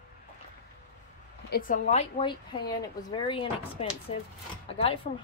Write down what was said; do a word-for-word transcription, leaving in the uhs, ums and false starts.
It's a lightweight pan. It was very inexpensive. I got it from